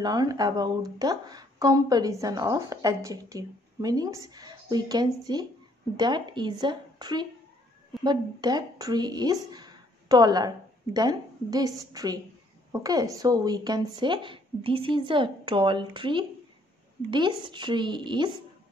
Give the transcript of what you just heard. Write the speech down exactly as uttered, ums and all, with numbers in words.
Learn about the comparison of adjective. Meanings, we can see that is a tree, but that tree is taller than this tree. Okay, so we can say this is a tall tree, this tree is